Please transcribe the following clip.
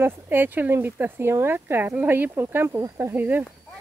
Hecho la invitación a Carlos allí por campo, va a estar el video.